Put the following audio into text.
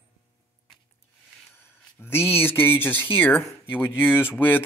These gauges here you would use with